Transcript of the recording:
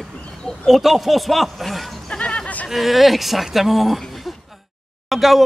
Autant François. Exactement. Aargauer.